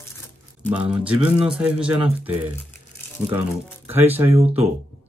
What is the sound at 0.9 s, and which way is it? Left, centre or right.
Speech, centre.